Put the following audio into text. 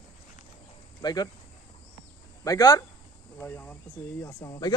বাইকর বাইকর। ভাই, আমার কাছে এই আছে, আমার।